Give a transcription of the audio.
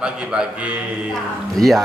Pagi-pagi. Iya.